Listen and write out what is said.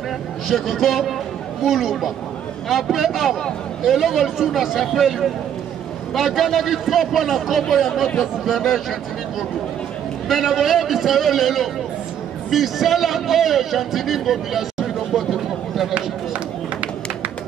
Jekoko Mulumba. Après awa eloko lisusu nasepeli, bagangaki trop mpo na nkombo ya notre gouverneur Gentiny Ngobila, me nakoyebisa yo lelo misala oyo Gentiny Ngobila bino mbote, tokutana.